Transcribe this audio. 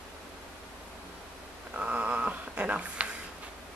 Enough.